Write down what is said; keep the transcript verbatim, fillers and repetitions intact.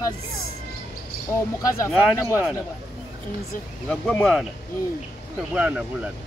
Omukazi. Ng'ani mwana? Nze. Nga gwe mwana? Bwana bulabye.